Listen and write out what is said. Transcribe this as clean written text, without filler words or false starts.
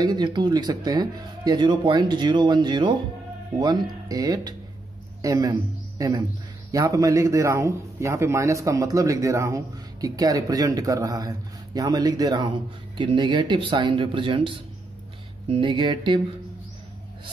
ये 2 लिख सकते हैं या 0.01018 mm। यहाँ पे मैं लिख दे रहा हूँ, यहाँ पे माइनस का मतलब लिख दे रहा हूँ कि क्या रिप्रेजेंट कर रहा है। यहाँ मैं लिख दे रहा हूँ कि negative sign represents, negative।